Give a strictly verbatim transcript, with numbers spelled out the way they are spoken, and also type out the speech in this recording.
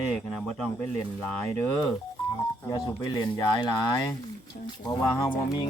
ขนะบ่ต้องไปเล่นหลายเด้อ อย่าสู่ไปเล่นยายหลาย เพราะว่าเฮาบ่มี